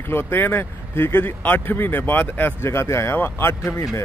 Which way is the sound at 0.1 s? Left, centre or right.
Left.